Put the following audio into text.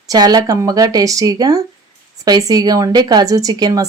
చాలా కమ్మగా, టేస్టీగా, స్పైసీగా ఉండే కాజు చికెన్.